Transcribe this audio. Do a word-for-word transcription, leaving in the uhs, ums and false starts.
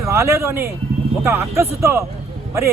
రాలేదు అని ఒక అక్కసుతో మరి.